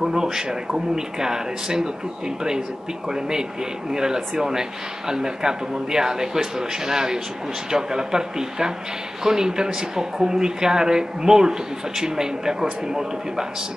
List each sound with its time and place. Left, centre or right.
0.0 s a woman's voice: centre